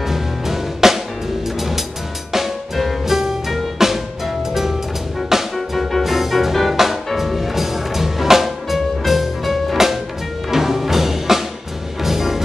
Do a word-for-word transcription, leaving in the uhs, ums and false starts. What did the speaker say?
(no speech)